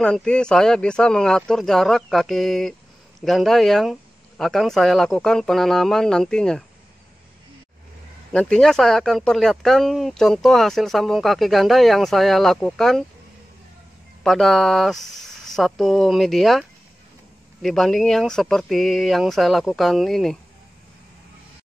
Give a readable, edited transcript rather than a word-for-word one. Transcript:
Nanti saya bisa mengatur jarak kaki ganda yang akan saya lakukan penanaman nantinya. Nantinya saya akan perlihatkan contoh hasil sambung kaki ganda yang saya lakukan pada satu media dibanding yang seperti yang saya lakukan ini.